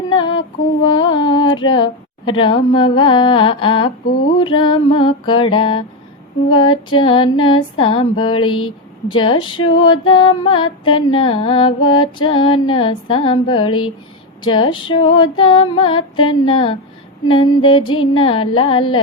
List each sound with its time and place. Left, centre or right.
0.1 s female singing: left
0.9 s music: centre